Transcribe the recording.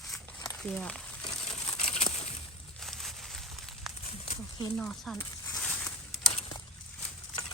เดี๋ยว โอเค หน่อสั้น